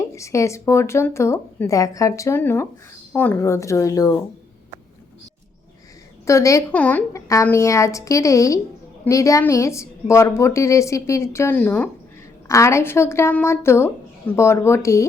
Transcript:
শেষ পর্যন্ত দেখার জন্য অনুরোধ রইল। তো দেখুন, আমি আজকের এই নিরামিষ বরবটি রেসিপির জন্য 250 গ্রাম মতো বরবটি।